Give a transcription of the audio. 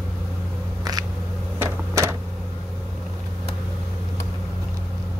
(no speech)